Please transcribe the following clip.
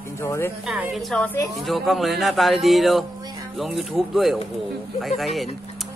กินโชว์สิ กินโชว์สิ กินโชว์กล้องเลยหน้าตาดีๆเร็ว ลง YouTube ด้วย โอ้โห ใครๆเห็น